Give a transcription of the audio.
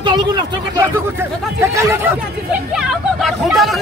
ଦଳକୁ ନଷ୍ଟ କରୁଛେ।